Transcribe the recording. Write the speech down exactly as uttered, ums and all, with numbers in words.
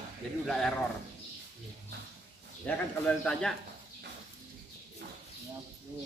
Jadi udah error. Ya kan kalau ditanya.